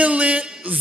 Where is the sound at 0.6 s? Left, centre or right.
Right.